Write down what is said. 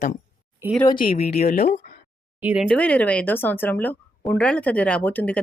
ఈరోజు ఈ వీడియోలో ఈ 2025 సంవత్సరంలో ఉండ్రాళ్ళ తది రాబోతుంది.